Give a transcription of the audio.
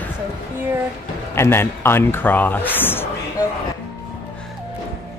So here. And then uncross. Okay.